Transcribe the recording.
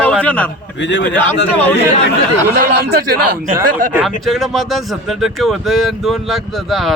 विजय म्हणजे आमच्याकडे मतदान 70% होतंय आणि 2 लाख 10.